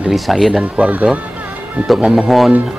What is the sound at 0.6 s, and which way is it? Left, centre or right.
Speech, right.